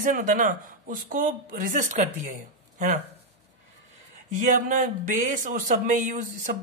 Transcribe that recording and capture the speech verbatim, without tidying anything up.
होता है ना, उसको रेजिस्ट करती है ये, है ना। ये अपना बेस और सब में यूज सब।